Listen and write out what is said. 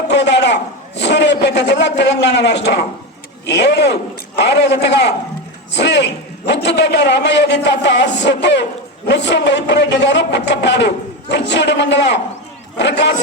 కోదాడ, సూర్యాపేట జిల్లా, తెలంగాణ రాష్ట్రం. 7 6వ జతగా శ్రీ ముత్తుగడ్డ రామయోగి తాత ఆశీస్సులతో ముస్సం వైపురెడ్డి గారు, పుట్టపాడు, కుర్చీడు మండలం, ప్రకాశం.